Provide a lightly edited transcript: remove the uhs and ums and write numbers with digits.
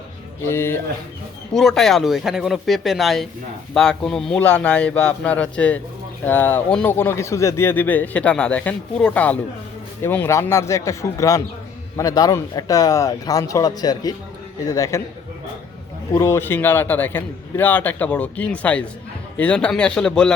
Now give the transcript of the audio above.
এই পুরোটাই আলু, এখানে কোনো পেঁপে নাই বা কোনো মূলা নাই বা আপনার হচ্ছে অন্য কোনো কিছু যে দিয়ে দিবে সেটা না। দেখেন পুরোটা আলু, এবং রান্নার যে একটা সুঘ্রাণ, মানে দারুণ একটা ঘ্রাণ ছড়াচ্ছে আর কি। এই যে দেখেন পুরো সিঙ্গাড়াটা দেখেন, বিরাট একটা বড় কিং সাইজ। এই জন্য আমি আসলে বললাম।